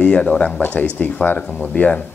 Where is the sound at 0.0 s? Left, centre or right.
Centre.